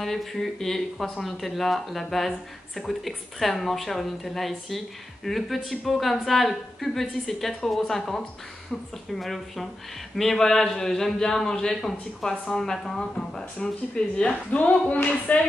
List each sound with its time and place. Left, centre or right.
0.0 s a man's voice: centre
14.5 s speech: left